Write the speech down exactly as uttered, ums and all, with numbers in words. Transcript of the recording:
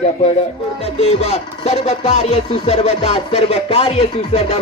आपण पूर्ण देव सर्व कार्य सुसर्वदा, सर्व कार्य सुसर्वदा.